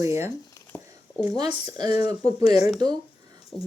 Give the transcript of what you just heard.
У вас попереду.